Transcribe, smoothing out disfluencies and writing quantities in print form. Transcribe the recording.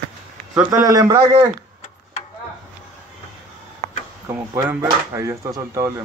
¡Suéltale el embrague! Como pueden ver, ahí ya está soltado el